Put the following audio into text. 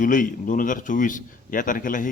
जुलै 2024 या तारखेला हे.